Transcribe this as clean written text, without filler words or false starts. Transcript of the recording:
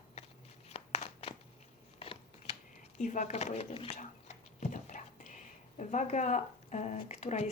I waga pojedyncza. Dobra. Waga, która jest